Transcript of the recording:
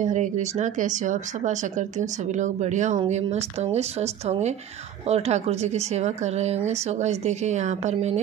हरे कृष्णा, कैसे हो आप सब? आशा करती हूँ सभी लोग बढ़िया होंगे, मस्त होंगे, स्वस्थ होंगे और ठाकुर जी की सेवा कर रहे होंगे। सो गाइस देखिए, यहाँ पर मैंने।